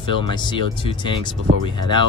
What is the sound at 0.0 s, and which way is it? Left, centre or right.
Speech, centre.